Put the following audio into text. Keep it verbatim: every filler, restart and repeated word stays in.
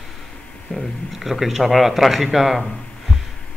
Eh, creo que he dicho la palabra trágica.